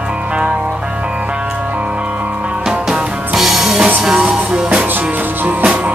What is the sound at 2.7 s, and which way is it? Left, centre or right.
Music, centre.